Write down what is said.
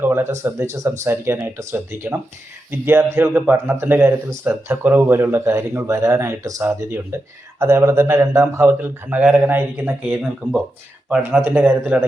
വളരെ ശ്രദ്ധിച്ച് സംസാരിക്കാനായിട്ട് ശ്രദ്ധിക്കണം. വിദ്യാർത്ഥികൾക്ക് പഠനത്തിന്റെ കാര്യത്തിൽ ശ്രദ്ധക്കുറവ് പോലെയുള്ള കാര്യങ്ങൾ വരാനായിട്ട് സാധ്യതയുണ്ട്. അതേപോലെ തന്നെ രണ്ടാം ഭാവത്തിൽ ഘനകാരകനായിരിക്കുന്ന കേതു നിൽക്കുമ്പോൾ പഠനത്തിന്റെ കാര്യത്തിലടക്കം.